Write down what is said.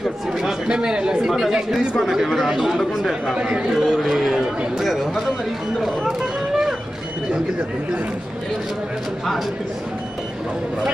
Camera ఉండకుండా.